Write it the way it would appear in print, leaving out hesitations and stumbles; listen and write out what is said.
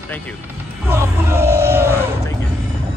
Thank you. Buffalo! All right, we'll take it.